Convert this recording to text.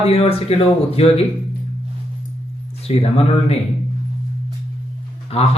యూనివర్సిటీలో ఉద్యోగి శ్రీ రమణుల్ని.